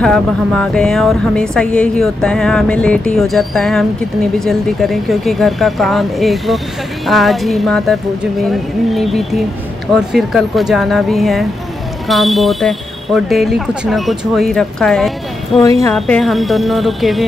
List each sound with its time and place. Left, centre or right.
0.0 s speech: centre